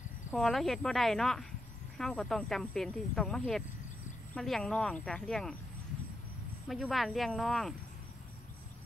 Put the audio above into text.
พ่อลาวเฮ็ดบ่ได้เนาะ เฮาก็ต้องจำเป็นที่ต้องมาเฮ็ด มาเลี้ยงน้องจ้ะ มาอยู่บ้านเลี้ยงน้อง